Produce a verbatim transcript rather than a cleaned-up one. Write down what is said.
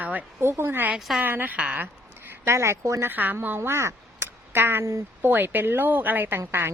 อู้กรุงไทยแอคซ่านะคะ หลายๆคนนะคะมองว่าการป่วยเป็นโรคอะไรต่างๆ